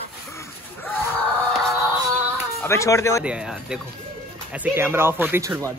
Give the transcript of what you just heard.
अबे छोड़ दे यार, देखो ऐसे कैमरा ऑफ होते ही छुड़वा।